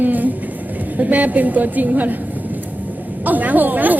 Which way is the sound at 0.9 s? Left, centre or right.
Right.